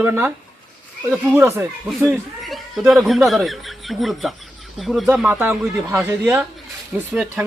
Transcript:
না, ওই যে পুকুর আছে, বুঝছিস? যদি একটা ঘুম না ধরে, পুকুরত যা, পুকুরত যা, মাথা আঙ্গুই দিয়ে ভাসে দিয়া নিশ্চয় ঠ্যাং।